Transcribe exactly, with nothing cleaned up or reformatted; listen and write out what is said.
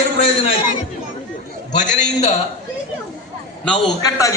ಏನು ಪ್ರಯೋಜನ ಆಯಿತು? ಭಜನೆಯಿಂದ ನಾವು ಒಗ್ಗಟ್ಟಾಗಿ.